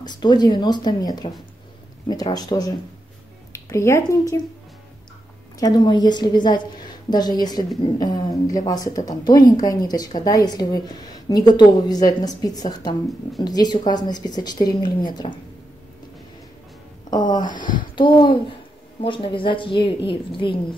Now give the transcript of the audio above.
190 метров. Метраж тоже приятненький. Я думаю, если вязать, даже если для вас это там тоненькая ниточка, да, если вы не готовы вязать на спицах, там здесь указана спица 4 миллиметра, то можно вязать ею и в две нити.